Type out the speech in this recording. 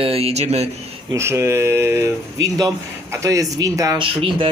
Jedziemy już windą, a to jest winda Schindler.